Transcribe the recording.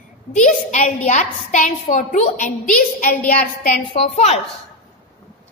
This LDR stands for true and this LDR stands for false.